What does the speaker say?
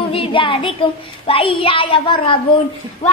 Fi dzalikum wa iyaya farhabun.